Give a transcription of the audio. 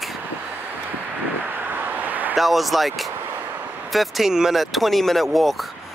That was like 15 minute, 20-minute walk.